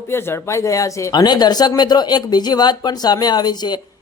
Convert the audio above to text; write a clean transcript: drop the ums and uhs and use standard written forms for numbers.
ઝડપાઈ ગયા છે. અને દર્શક મિત્રો, એક બીજી વાત પણ સામે આવી છે.